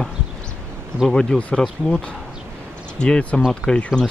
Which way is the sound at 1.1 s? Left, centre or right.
Centre.